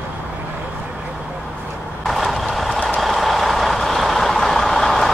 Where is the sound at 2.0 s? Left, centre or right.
Centre.